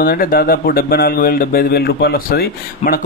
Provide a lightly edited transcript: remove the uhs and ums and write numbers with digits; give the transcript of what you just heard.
అంటే దాదాపు 74,000 75,000 రూపాయలు వస్తుంది మనకు.